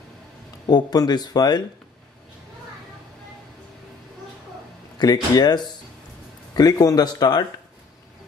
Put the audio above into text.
Open this file. Click yes. Click on the start.